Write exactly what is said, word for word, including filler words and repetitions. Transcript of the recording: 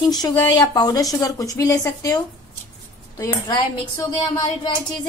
Sugar या powder sugar कुछ भी ले सकते हो। तो ये ड्राई मिक्स हो गया हमारी ड्राई चीजें।